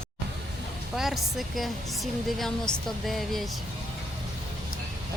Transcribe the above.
Персики 7,99.